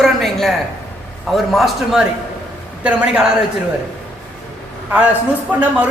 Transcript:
வைங்களேன், அவர் மாஸ்டர் மாதிரி இத்தனை மணிக்கு அலாரம் வச்சிருவார். ஸ்னூஸ் பண்ணால்.